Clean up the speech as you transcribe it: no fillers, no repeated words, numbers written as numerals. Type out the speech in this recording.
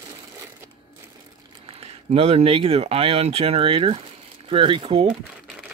Another negative ion generator. Very cool.